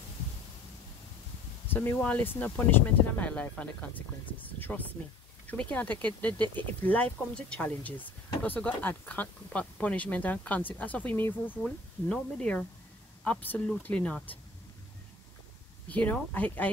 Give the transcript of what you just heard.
So mi waan listen to punishment inna my life and the consequences. Trust me. So mi can't take it. If life comes with challenges, plus I go add punishment and consequences. That's for me fool fool. No, my dear. Absolutely not. You know,